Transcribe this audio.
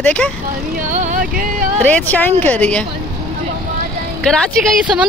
देखे, रेत शाइन कर रही है। कराची का ये समंदर।